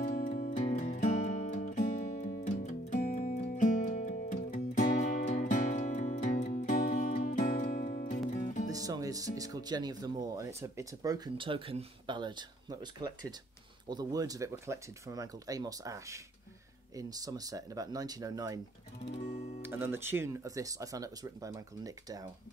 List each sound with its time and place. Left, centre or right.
0.0 s music: left
8.7 s speech: centre
19.1 s guitar: left
19.6 s speech: centre